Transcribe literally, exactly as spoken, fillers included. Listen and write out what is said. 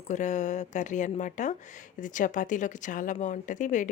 కూర కర్రీ అనమాట. ఇది చపాతీలోకి చాలా బాగుంటుంది. వేడి.